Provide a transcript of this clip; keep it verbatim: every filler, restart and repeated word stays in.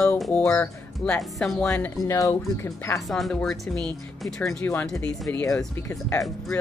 Or let someone know who can pass on the word to me who turned you onto these videos, because I really